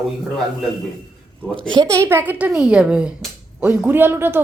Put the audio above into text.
ওই ঘরেও আলু লাগবে তোমার। সে তো এই প্যাকেটটা নিয়ে যাবে, ওই গুড়ি আলুটা তো।